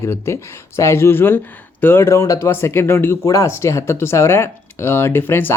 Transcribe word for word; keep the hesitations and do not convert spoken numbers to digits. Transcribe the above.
ಇರುತ್ತೆ. So as usual third round ಅಥವಾ second ರೌಂಡಿಗೂ ಕೂಡ ಅಷ್ಟೇ ಹತ್ತತ್ತು ಸಾವಿರ ಡಿಫ್ರೆನ್ಸ್.